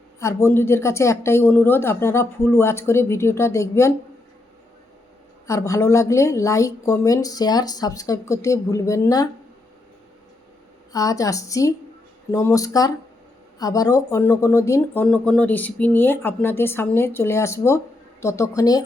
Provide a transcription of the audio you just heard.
আর বন্ধুদের কাছে একটাই অনুরোধ, আপনারা ফুল ওয়াচ করে ভিডিওটা দেখবেন। আর ভালো লাগলে like, comment, share, subscribe করতে ভুলবেন না। আজ আসছি, নমস্কার। আবারও অন্য কোনো দিন অন্য কোনো রেসিপি নিয়ে আপনাদের সামনে চলে আসব। ততক্ষণে।